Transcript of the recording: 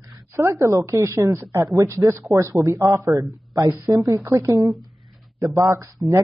Select the locations at which this course will be offered by simply clicking the box